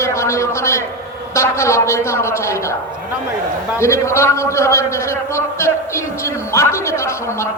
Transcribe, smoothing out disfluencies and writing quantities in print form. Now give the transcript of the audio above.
পানি ওখানে ধাক্কা লাগবে, এটা আমরা চাই না। যিনি প্রধানমন্ত্রী হবেন, দেশের প্রত্যেক ইঞ্চি মাটিকে তার সম্মান।